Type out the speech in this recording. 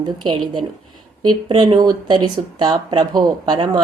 ಕೇಳಿದನು. ವಿಪ್ರನು ಉತ್ತರಿಸುತ್ತಾ, ಪ್ರಭೋ.